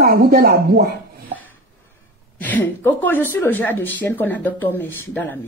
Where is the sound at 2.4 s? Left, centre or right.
Centre.